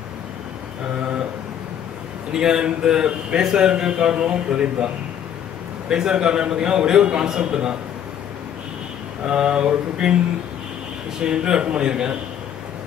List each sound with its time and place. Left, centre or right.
2.3 s a man's voice: centre
5.9 s a man's voice: centre
9.2 s a man's voice: right
11.1 s a man's voice: centre